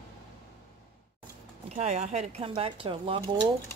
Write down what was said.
Okay, I had it come back to a low boil.